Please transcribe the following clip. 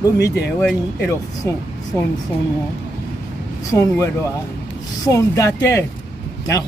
Ɖó mǐdɛɛ wɛ nyí è ɖɔ Fɔn, Fɔnnu, Fɔnnu ɔ́, Fɔnnu wɛ ɖɔ ǎ, fondateur.